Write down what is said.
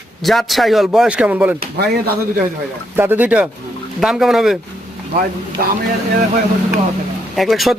জাত শাহিওয়াল, বয়স কেমন বলেন? ভাই, এ দাঁতে দুটো হয়েছে ভাই। দাঁতে দুইটা। দাম কেমন হবে? ভাই, দাম 1,17,000 টাকা। 1,17,000।